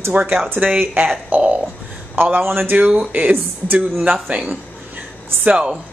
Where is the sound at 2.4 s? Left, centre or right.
Right.